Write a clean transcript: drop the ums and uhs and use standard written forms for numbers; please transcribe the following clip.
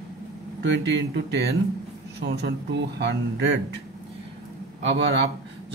20 into 10 সমান সমান 200। আবার।